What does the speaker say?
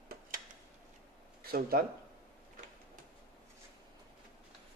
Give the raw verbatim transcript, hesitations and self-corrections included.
So done.